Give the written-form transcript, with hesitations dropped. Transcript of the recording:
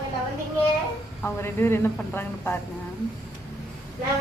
அவங்க ரெண்டு பேரும் என்ன பண்ணுறாங்கன்னு பாருங்க.